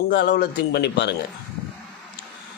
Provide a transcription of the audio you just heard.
உங்கள் அளவில் திங்க் பண்ணி பாருங்கள்.